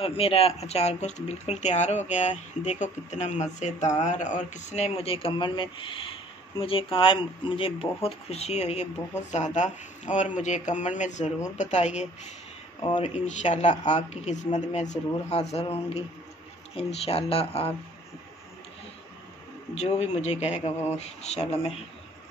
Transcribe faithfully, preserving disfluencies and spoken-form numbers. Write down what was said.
मेरा अचार गोश्त बिल्कुल तैयार हो गया है। देखो कितना मज़ेदार। और किसने मुझे कमेंट में मुझे कहा है, मुझे बहुत खुशी हुई है बहुत ज़्यादा। और मुझे कमेंट में ज़रूर बताइए और इंशाल्लाह आपकी खिदमत में ज़रूर हाज़िर होंगी। इंशाल्लाह आप जो भी मुझे कहेगा वो इंशाल्लाह मैं।